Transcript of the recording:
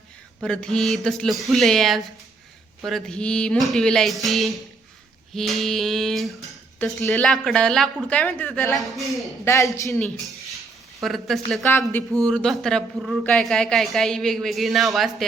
परत ही तसलं फुलं या, परत ही मोठी विलायची, ही तसलं लाकूड काय म्हणते त्याला, दालचिनी, परत तसलं कागदी फूर, धोतरा फूर, काय काय काय काय वेगवेगळी नावं असते.